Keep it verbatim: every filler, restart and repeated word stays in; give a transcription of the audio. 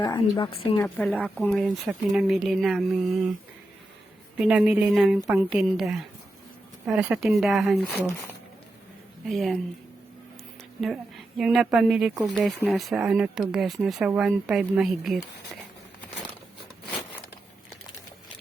Unboxing nga pala ako ngayon sa pinamili namin pinamili namin pangtinda para sa tindahan ko. Ayan. Na, yung napamili ko guys, nasa ano to guys, nasa one five mahigit.